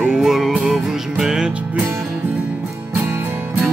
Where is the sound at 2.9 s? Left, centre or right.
Right.